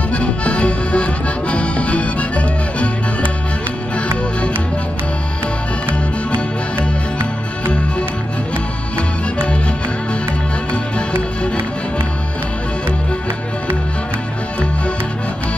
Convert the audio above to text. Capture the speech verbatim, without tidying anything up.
(no speech)